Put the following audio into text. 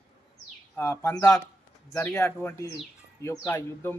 పందా జరిగేటువంటి ఈ యొక్క యుద్ధం.